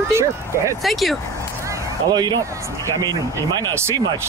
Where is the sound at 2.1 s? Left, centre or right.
Right.